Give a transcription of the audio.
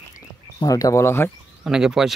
মালটা বলা হয়। অনেকে পয়সা।